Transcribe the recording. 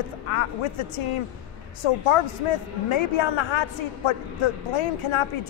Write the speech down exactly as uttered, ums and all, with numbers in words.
Uh, with the team. So Barb Smith may be on the hot seat, but the blame cannot be